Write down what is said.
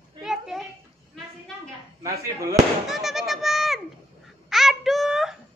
Lihat ya. Nasinya enggak? Nasi belum. Tuh teman-teman. Aduh.